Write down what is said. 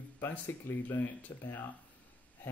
Basically learnt about